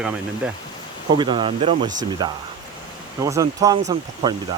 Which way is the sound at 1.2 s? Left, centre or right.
Centre.